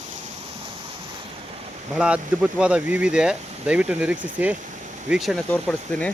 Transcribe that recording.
ಬಹಳ ಅದ್ಭುತವಾದ ವ್ಯೂ ಇದೆ, ದಯವಿಟ್ಟು ನಿರೀಕ್ಷಿಸಿ, ವೀಕ್ಷಣೆ ತೋರ್ಪಡಿಸ್ತೀನಿ.